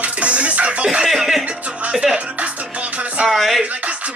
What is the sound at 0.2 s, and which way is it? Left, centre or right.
Music, right.